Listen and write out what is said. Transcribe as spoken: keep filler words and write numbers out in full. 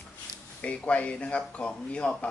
เปไกวนะครับของยี่ห้อปา